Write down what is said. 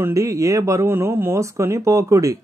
నుండి ఏ బరువును మోసుకొని పోకుడి.